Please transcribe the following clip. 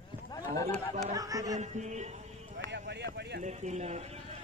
और इस बार अच्छी गेंद थी, लेकिन।